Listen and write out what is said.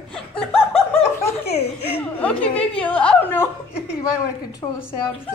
No. Okay. Okay, maybe, I don't know. You might want to control the sound.